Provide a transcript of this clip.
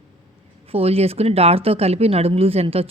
Fold చేసుకుని డాట్తో కలిపి నడుము లూజ్ ఎంత.